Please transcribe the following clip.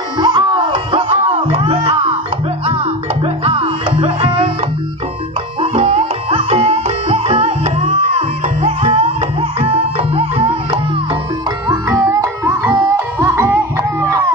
O O A A A A E.